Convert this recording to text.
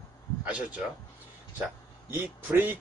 아셨죠? 자, 이 브레이크.